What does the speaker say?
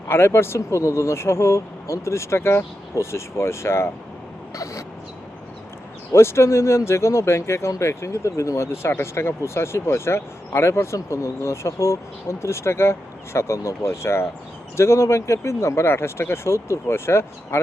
2.5% প্রণোদনা সহ 29 টাকা 25 পয়সা। ওয়েস্টার্ন ইউনিয়ন যে কোনো ব্যাংক অ্যাকাউন্টে 1 রিঙ্গিতের বিনিময়ে দিচ্ছে 28 টাকা 85 পয়সা, 2.5% প্রণোদনা সহ 29 টাকা 57 পয়সা। যে কোনো ব্যাংকের পিন নাম্বার 28 টাকা 70 পয়সা,